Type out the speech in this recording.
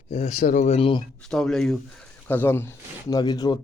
сировину, ставляю казан на відро.